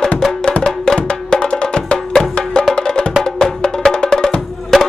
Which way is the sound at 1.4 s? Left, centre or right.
Left.